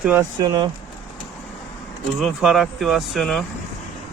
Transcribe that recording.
Aktivasyonu, uzun far aktivasyonu.